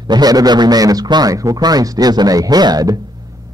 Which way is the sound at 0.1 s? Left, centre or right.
Right.